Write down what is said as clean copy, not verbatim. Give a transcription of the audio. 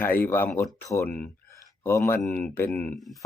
ช้ความอดทน เพราะมันเป็น